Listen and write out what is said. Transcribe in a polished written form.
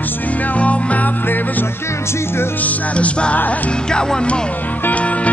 See, now all my flavors are guaranteed to satisfy. Got one more.